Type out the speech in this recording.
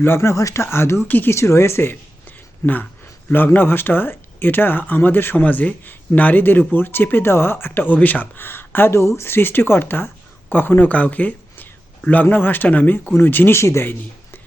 লগ্নাভাসটা আদৌ কি কিছু রয়েছে? না, লগ্নাভাসটা এটা আমাদের সমাজে নারীদের উপর চেপে দেওয়া একটা অভিশাপ। আদৌ সৃষ্টিকর্তা কখনো কাউকে লগ্নাভাসটা নামে কোনো জিনিসই দেয়নি।